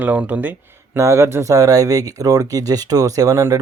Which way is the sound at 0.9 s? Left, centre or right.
Right.